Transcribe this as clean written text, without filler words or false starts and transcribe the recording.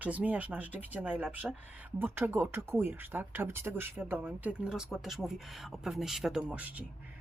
Czy zmieniasz na rzeczywiście najlepsze, bo czego oczekujesz, tak? Trzeba być tego świadomym. Tutaj ten rozkład też mówi o pewnej świadomości.